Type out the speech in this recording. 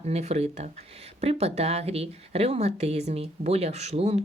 Нефритах, при подагрі, ревматизмі, болях в шлунку.